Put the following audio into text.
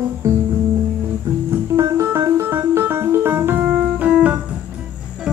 (no speech)